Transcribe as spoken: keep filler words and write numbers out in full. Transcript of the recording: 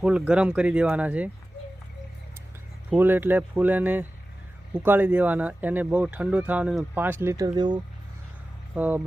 ફૂલ ગરમ કરી દેવાના છે. ફૂલ એટલે ફૂલ એને ઉકાળી દેવાના, એને બહુ ઠંડુ થવાનું, પાંચ લીટર જેવું.